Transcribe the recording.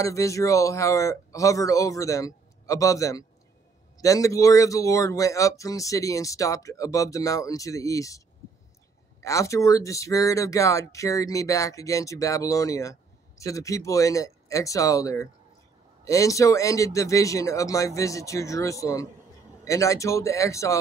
Of Israel hovered over them, above them. Then the glory of the Lord went up from the city and stopped above the mountain to the east. Afterward, the Spirit of God carried me back again to Babylonia, to the people in exile there. And so ended the vision of my visit to Jerusalem. And I told the exiles.